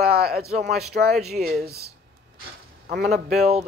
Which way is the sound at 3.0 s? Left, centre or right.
Centre.